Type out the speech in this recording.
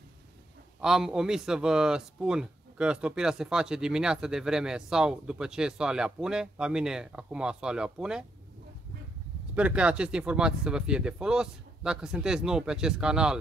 Am omis să vă spun că stropirea se face dimineața de vreme sau după ce soarele apune. La mine acum soarele apune. Sper că aceste informații să vă fie de folos. Dacă sunteți nou pe acest canal,